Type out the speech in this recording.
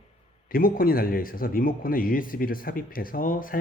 리모컨이 달려 있어서 리모컨에 USB를 삽입해서